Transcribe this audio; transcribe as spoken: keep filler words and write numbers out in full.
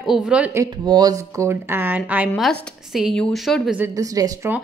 Overall, it was good and I must say you should visit this restaurant.